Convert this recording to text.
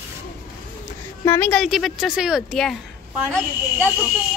मामी गलती बच्चों से ही होती है। पानी।